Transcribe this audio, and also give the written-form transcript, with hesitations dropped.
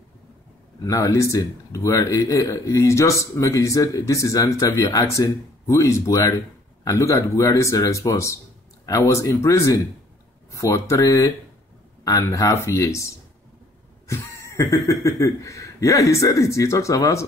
Now listen, Buhari, he just make it, he said this is an interview asking who is Buhari, and look at Buhari's response. I was in prison for 3.5 years. Yeah, he said it. He talks about